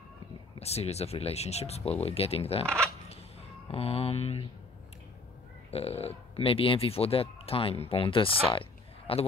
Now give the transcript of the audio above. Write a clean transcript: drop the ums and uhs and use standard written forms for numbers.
A series of relationships, but we're getting there. Maybe envy for that time on this side.